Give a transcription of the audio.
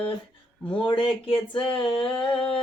मोडकेच.